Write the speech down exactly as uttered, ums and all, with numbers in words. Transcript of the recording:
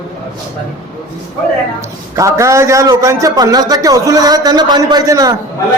काका, ज्या लोकांचे पन्नास टक्के वसुले झाले त्यांना पाणी पाहिजे ना. मला.